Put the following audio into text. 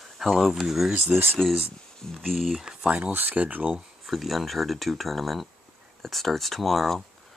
Hello viewers, this is the final schedule for the Uncharted 2 tournament that starts tomorrow.